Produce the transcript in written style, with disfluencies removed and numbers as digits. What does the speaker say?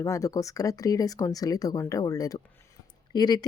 ಅದಕ್ಕೋಸ್ಕರ 3 ಡೇಸ್ಗೆ ಒಂದ್ಸಲಿ ತೊಗೊಂಡ್ರೆ ಒಳ್ಳೆಯದು. ಈ ರೀತಿ.